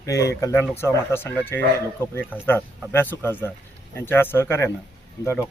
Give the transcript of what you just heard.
आपले कल्याण लोकसभा मतदारसंघाचे लोकप्रिय खासदार, अभ्यासू खासदार यांच्या सहकार्यानं आमदार डॉ.